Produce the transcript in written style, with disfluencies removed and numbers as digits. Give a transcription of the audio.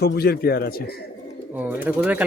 সবুজের পেয়ার আছে। ও, এটা কোথায়?